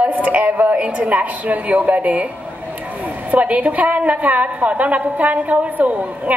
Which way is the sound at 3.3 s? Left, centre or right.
Right.